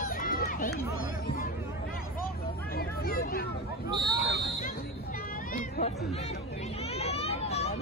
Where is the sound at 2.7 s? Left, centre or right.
Left.